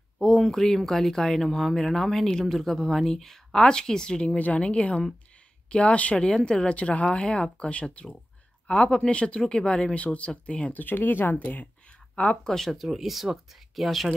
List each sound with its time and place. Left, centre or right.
0.2 s speech: centre; by 10.7 s left
10.7 s speech: left
12.2 s speech: left
12.5 s speech: centre